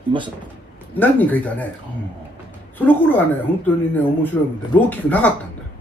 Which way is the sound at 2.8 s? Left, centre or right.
Centre.